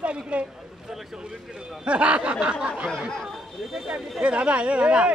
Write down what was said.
ए दादा, ए दादा.